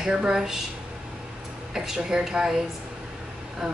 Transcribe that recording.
Hairbrush, extra hair ties.